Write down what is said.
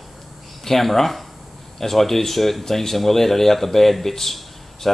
camera as I do certain things, and we'll edit out the bad bits. So.